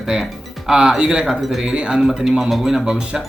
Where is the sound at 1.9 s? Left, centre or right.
Centre.